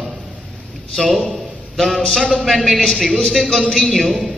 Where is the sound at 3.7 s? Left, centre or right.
Centre.